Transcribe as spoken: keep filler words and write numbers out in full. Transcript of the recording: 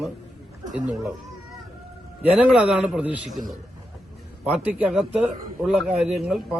എന്നുള്ളത് ജനങ്ങൾ അതാണ് പ്രതീക്ഷിക്കുന്നത്. പാർട്ടിക്കകത്ത് ഉള്ള കാര്യങ്ങൾ.